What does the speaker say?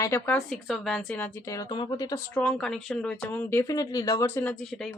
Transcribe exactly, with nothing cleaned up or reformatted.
Knight of Cups, Six of Wands এনার্জিটা এলো। তোমার প্রতি একটা স্ট্রং কানেকশন রয়েছে এবং definitely lovers energy সেটাই।